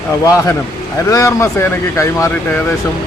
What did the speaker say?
വാഹനം ഹരിതകർമ്മ സേനയ്ക്ക് കൈമാറിയിട്ട് ഏകദേശം